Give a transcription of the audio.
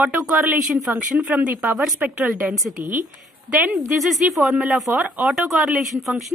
Autocorrelation function from the power spectral density, then this is the formula for autocorrelation function.